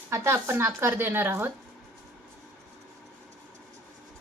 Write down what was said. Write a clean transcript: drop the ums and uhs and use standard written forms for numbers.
आता आपण आकार देणार आहोत.